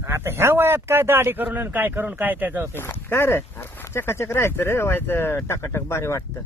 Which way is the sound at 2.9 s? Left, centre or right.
Left.